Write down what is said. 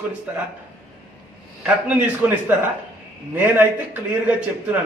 ఇస్తారా? కట్నం తీసుకొని ఇస్తారా? నేనైతే క్లియర్గా చెప్తున్నాను.